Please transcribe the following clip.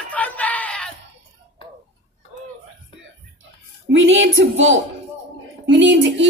We need to vote. We need to